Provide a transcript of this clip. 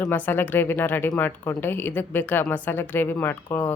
ಮಸಾಲೆ ಗ್ರೇವಿನ ರೆಡಿ ಮಾಡಿಕೊಂಡೆ. ಇದಕ್ಕೆ ಬೇಕಾ ಮಸಾಲೆ ಗ್ರೇವಿ ಮಾಡ್ಕೊ.